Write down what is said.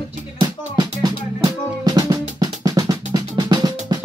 Chicken and corn, get find and corn.